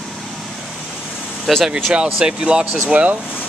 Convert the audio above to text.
Does have your child safety locks as well.